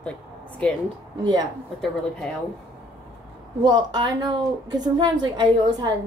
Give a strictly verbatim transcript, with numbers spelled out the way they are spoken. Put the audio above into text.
Like, skinned. Yeah. Like, they're really pale. Well, I know, because sometimes, like, I always had